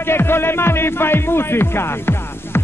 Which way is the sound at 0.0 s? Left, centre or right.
Left.